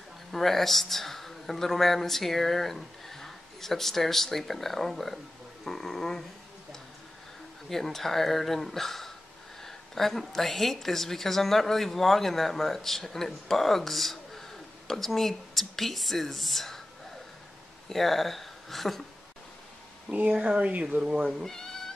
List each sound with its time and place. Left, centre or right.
0.3 s a man's voice: centre
7.7 s a man's voice: centre
17.8 s speech: centre
20.1 s speech: right
21.5 s cat: centre